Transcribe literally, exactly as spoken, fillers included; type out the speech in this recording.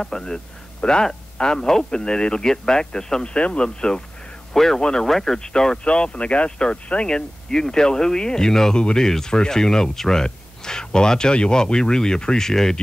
Happened. But I, I'm hoping that it'll get back to some semblance of where when a record starts off and the guy starts singing, you can tell who he is. You know who it is, the first Yeah. few notes, right. Well, I tell you what, we really appreciate